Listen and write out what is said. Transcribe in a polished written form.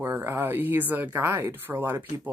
He's a guide for a lot of people.